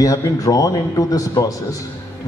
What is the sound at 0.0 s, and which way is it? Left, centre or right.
A man's voice, left.